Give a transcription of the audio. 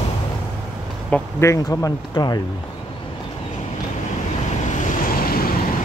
ป๊อกเด้งข้าวมันไก่